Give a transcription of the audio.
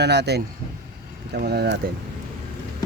Natin. Kita muna natin.